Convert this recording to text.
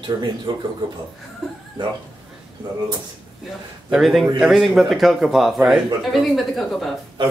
Turn me into a Cocoa Puff. No, none of those. No. Everything but the Cocoa Puff, right? Everything but the Cocoa Puff.